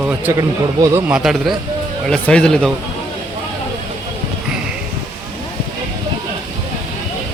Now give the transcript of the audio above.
ಹೆಚ್ಚು ಕಡಿಮೆ ಕೊಡ್ಬೋದು ಮಾತಾಡಿದ್ರೆ. ಒಳ್ಳೆ ಸೈಜಲ್ಲಿದ್ದಾವೆ.